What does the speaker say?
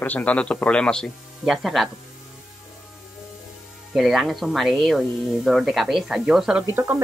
Presentando estos problemas, sí. Ya hace rato que le dan esos mareos y dolor de cabeza. Yo se lo quito con